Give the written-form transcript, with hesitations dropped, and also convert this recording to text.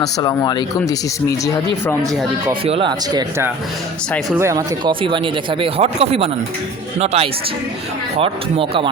আসসালামু আলাইকুম, this is me Jihadi from Jihadi Coffeewala. আজকে একটা সাইফুল ভাই আমাকে কফি বানিয়ে দেখাবে। হট কফি বানান, not iced, hot mocha.